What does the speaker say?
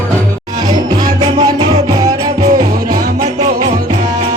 આગમનો ગરબો રમતો.